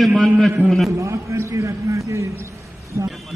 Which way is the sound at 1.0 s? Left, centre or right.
Right.